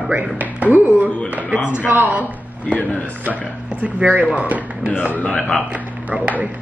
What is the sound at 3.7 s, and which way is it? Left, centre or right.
Speech, right.